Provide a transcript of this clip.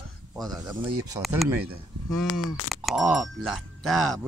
Bozorda buni yeb sotilmaydi. Qop, latta.